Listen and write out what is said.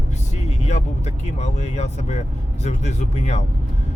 Всі, і я був таким, але я себе завжди зупиняв.